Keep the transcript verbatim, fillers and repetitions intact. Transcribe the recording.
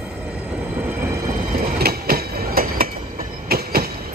(no speech)